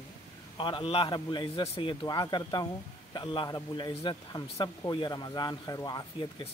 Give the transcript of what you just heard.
और अल्लाह रब्बुल इज़्ज़त से ये दुआ करता हूँ कि अल्लाह रब्बुल इज़्ज़त हम सबको ये रमज़ान खैर व आफ़ियत के।